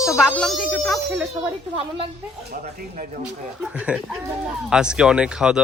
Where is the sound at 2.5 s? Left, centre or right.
Right.